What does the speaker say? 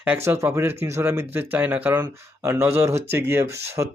Actual প্রফিটের screenshot আমি দিতে চাই না, কারণ নজর হচ্ছে গিয়ে।